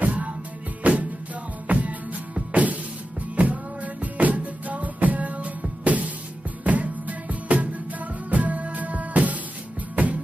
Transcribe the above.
I'm a Neanderthal man. You're a Neanderthal girl. Let's make Neanderthal love.